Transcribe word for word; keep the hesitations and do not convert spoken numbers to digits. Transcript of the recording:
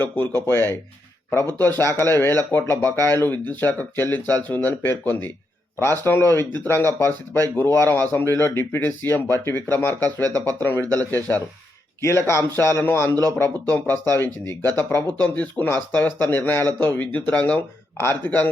కూరుకుపోయాయి. ప్రభుత్వ శాఖలే వేల కోట్ల బకాయిలు విద్యుత్ శాఖకు చెల్లించాల్సి ఉందని పేర్కొంది. రాష్ట్రంలో విద్యుత్ రంగ పరిస్థితిపై గురువారం అసెంబ్లీలో డిప్యూటీ సీఎం భట్టి విక్రమార్క శ్వేతపత్రం విడుదల చేశారు. కీలక అంశాలను అందులో ప్రభుత్వం ప్రస్తావించింది. గత ప్రభుత్వం తీసుకున్న అస్తవ్యస్త నిర్ణయాలతో విద్యుత్ రంగం ఆర్థికంగా.